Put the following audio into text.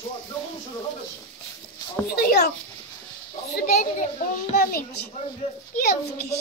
Su yok. Su ben de ondan iç. Yazık.